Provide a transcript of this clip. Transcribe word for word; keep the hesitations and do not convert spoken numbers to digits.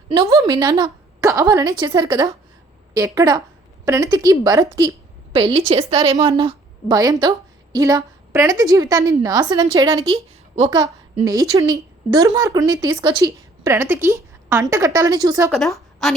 నువ్వు మీ నాన్న కావాలనే చేశారు కదా. ఎక్కడ ప్రణతికి భరత్కి పెళ్లి చేస్తారేమో అన్న భయంతో ఇలా ప్రణతి జీవితాన్ని నాశనం చేయడానికి ఒక నీచుణ్ణి, దుర్మార్గుణ్ణి తీసుకొచ్చి ప్రణతికి అంటగట్టాలని చూసావు కదా అని.